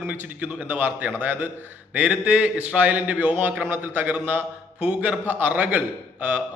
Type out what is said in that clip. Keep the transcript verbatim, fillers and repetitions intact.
നിർമ്മിച്ചിരിക്കുന്നു എന്ന വാർത്തയാണ്. അതായത് നേരത്തെ ഇസ്രായേലിന്റെ വ്യോമാക്രമണത്തിൽ തകർന്ന ഭൂഗർഭ അറകൾ ആ,